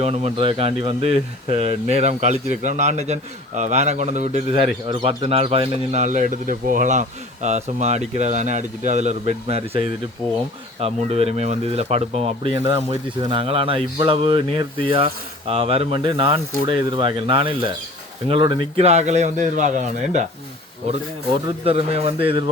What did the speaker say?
வேணுமன்றக்காண்டி வந்து நேரம் கழிச்சிருக்கிறோம். நான் நினைச்சேன் வேனை கொண்டு வந்து விட்டுட்டு சரி ஒரு 10 நாள் 15 நாளில் எடுத்துகிட்டு போகலாம், சும்மா அடிக்கிறதானே அடிச்சுட்டு அதில் ஒரு பெட் மாதிரி செய்துட்டு போவோம், 3 பேருமே வந்து இதில் படுப்போம் அப்படின்றதான் முயற்சி செய்தாங்க. ஆனால் இவ்வளவு நேர்த்தியாக வருமென்று நான் கூட எதிர்பார்க்கல. நான் இல்லை, எங்களோட நிற்கிற ஆக்களே வந்து எதிர்பார்க்க வேணாம். ஏண்டா ஒருத்தருமே வந்து.